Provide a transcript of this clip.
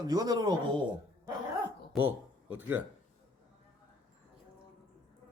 네가 내려오라고. 뭐 어떻게?